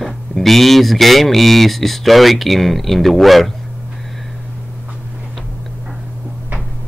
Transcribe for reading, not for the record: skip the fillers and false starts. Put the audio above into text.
This game is historic in the world.